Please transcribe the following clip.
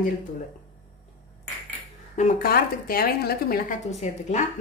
மஞ்சள் தூள். நம்ம காரத்துக்கு தேவையான அளவுக்கு மிளகாத்தூள் சேர்த்துக்கலாம்.